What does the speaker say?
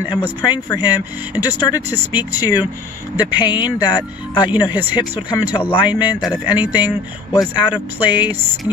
And was praying for him and just started to speak to the pain that, his hips would come into alignment, that if anything was out of place,